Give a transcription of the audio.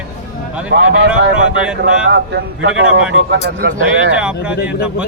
ಅದರಿಂದ ನಿರಪರಾಧಿಯನ್ನ ಬಿಡುಗಡೆ ಮಾಡಿ, ನೈಜ ಅಪರಾಧಿಯನ್ನ.